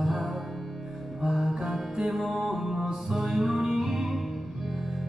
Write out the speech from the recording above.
分かっても遅いのに。